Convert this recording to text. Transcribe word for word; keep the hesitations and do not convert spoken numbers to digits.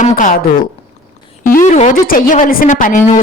కాదు. ఈ రోజు చెయ్యవలసిన పనిని.